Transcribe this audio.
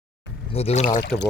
দেখুন আরেকটা বড়।